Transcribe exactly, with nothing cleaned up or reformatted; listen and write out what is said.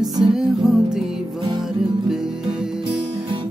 से हो दीवार पे।